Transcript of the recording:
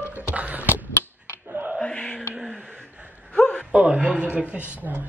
Oh, I hold it like this now.